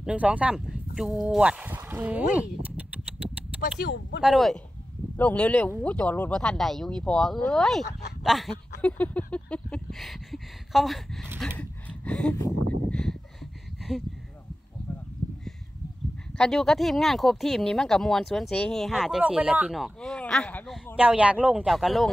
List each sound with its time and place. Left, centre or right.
0.0 s speech: centre
1.4 s speech: centre
5.1 s speech: centre
8.8 s speech: centre
9.8 s speech: centre
11.5 s a sound: centre
16.3 s speech: centre
20.0 s speech: centre
20.9 s speech: centre
21.7 s speech: centre